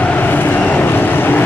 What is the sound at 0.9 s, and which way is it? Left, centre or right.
Vehicle, left.